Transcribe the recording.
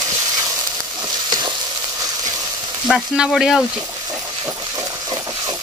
ବାସ୍ନା ବଢ଼ିଆ ହେଉଛି।